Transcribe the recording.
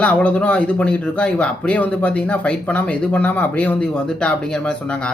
அவ்வளோ தூரம் இது பண்ணிக்கிட்டு இருக்கோம், இவ அப்படியே வந்து பார்த்தீங்கன்னா ஃபைட் பண்ணாமல் இது பண்ணாமல் அப்படியே வந்து இவ வந்துட்டா அப்படிங்கிற மாதிரி சொன்னாங்க.